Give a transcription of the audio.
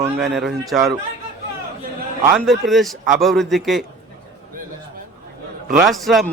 నిర్వహించారు. ఆంధ్రప్రదేశ్ అభివృద్ధికి రాష్ట్ర